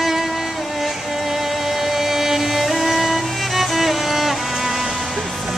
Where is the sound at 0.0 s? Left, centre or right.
Centre.